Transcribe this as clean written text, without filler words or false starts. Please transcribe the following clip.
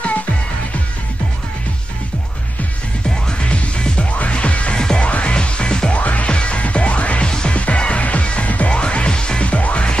(no speech)